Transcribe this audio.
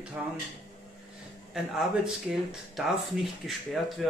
Getan. Ein Arbeitsgeld darf nicht gesperrt werden.